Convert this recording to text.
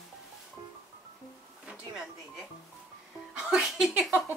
움직이면 안 돼 이제. 귀여워.